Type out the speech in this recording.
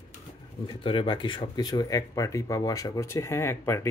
ভেতরে বাকি সব কিছু এক পার্টি পাবো আশা করছি। হ্যাঁ, এক পার্টি।